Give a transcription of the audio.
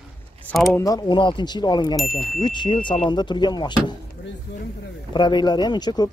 Salondan 16-yil olingan ekan. 3 yil salonda turgan mashina. Пробег lari ham uncha ko'p.